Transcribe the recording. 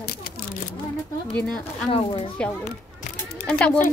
Ano to? Ang shower. Shower. Ang tawag.